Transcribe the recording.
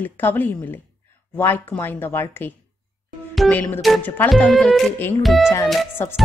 கவலையும் இல்லை. வாய்க்குமா இந்த வாழ்க்கை? மேலும் இது போன்ற பல தகவல்களுக்கு எங்களுடைய சேனலை சப்ஸ்கிரைப்.